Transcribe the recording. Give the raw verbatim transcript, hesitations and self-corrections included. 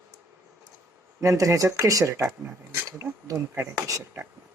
नंतर ह्याच्यात केशर टाकणार आहे मी थोडं, दोन काड्या केशर टाकणार.